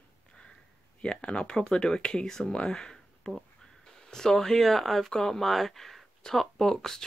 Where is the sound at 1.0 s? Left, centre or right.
Centre.